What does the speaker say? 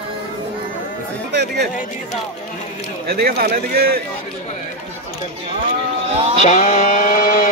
এদিকে, এদিকে চান, এদিকে।